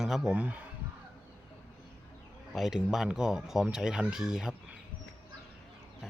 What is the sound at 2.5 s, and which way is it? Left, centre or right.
Speech, centre.